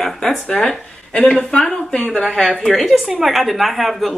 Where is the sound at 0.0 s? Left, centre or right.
Centre.